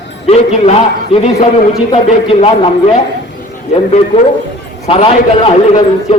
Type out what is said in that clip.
ಬೇಕಿಲ್ಲ, ನಿಧಿ ಸ್ವಾಮಿ ಉಚಿತ ಬೇಕಿಲ್ಲ, ನಮ್ಗೆ ಏನ್ ಬೇಕು? ಸರಾಯಿಗಳನ್ನ ಹಳ್ಳಿಗಳ.